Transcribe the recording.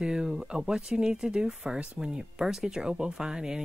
Do what you need to do first when you first get your Oppo Find N.